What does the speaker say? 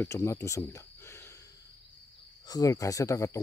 좀 놔뒀습니다. 흙을 가서다가.